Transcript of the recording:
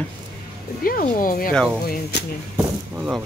Białą, jak Białą. Obojętnie. No dobra.